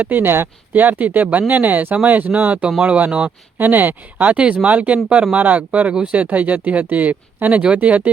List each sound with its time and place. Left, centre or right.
0.0 s speech: right
0.7 s speech: right
3.6 s speech: right
4.3 s speech: right